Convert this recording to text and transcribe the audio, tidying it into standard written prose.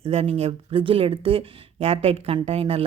இதை நீங்கள் ஃப்ரிட்ஜில் எடுத்து ஏர்டைட் கண்டெய்னரில்.